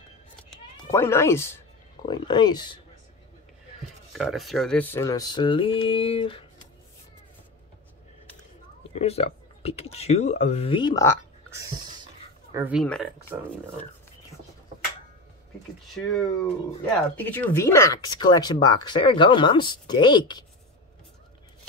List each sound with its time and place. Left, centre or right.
0.5 s cat: centre
2.0 s speech: centre
4.1 s speech: centre; by 6.4 s left
8.9 s speech: left
12.5 s speech: centre
16.0 s speech: centre